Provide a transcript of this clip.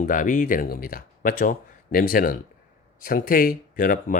정답이 되는 겁니다. 맞죠? 냄새는 상태의 변화뿐만